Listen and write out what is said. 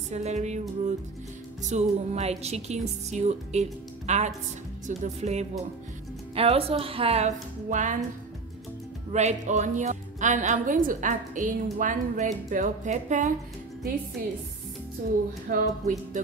Celery root to my chicken stew. It adds to the flavor. I also have one red onion, and I'm going to add in one red bell pepper. This is to help with the